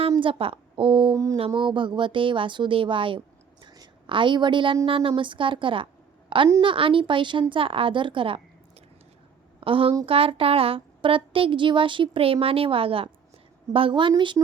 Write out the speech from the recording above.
नाम जपा. ओम नमो भगवते वासुदेवाय. आई वडिलांना नमस्कार करा. अन्न आणि पैशांचा आदर करा. अहंकार टाळा. प्रत्येक जीवाशी प्रेमाने वागा. भगवान विष्णू.